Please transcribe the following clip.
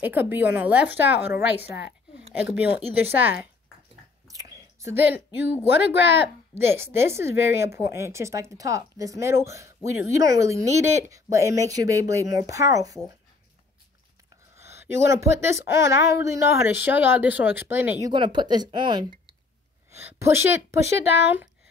It could be on the left side or the right side. It could be on either side. So then you want to grab this. This is very important, just like the top. This middle, you don't really need it, but it makes your Beyblade more powerful. You're going to put this on. I don't really know how to show y'all this or explain it. You're going to put this on. Push it down.